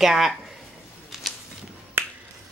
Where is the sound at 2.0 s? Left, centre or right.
Right.